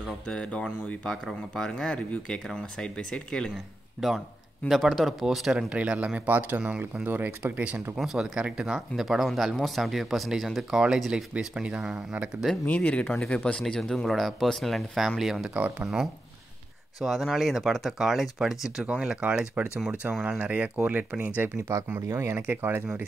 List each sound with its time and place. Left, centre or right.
0.3 s speech: left
4.6 s speech: centre
5.7 s speech: right
6.2 s speech: right
7.5 s speech: right
8.0 s speech: centre
10.7 s speech: centre
12.6 s speech: left
13.0 s speech: centre
17.0 s speech: centre
18.9 s speech: right
22.0 s speech: right
22.5 s speech: right